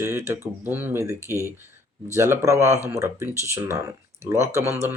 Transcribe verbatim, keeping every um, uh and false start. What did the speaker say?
చేయుటకు భూమి మీదికి జలప్రవాహము రప్పించుచున్నాను. లోకమందున్న.